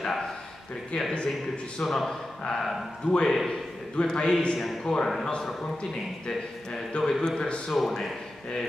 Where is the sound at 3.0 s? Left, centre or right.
Left.